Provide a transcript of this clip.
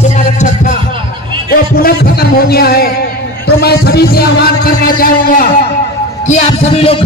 सेना रक्षक था वो पुनः खत्म हो गया है। तो मैं सभी से आह्वान करना चाहूंगा कि आप सभी लोग।